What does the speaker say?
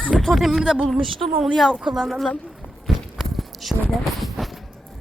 Bu totemimi de bulmuştum. Onu ya kullanalım. Şöyle.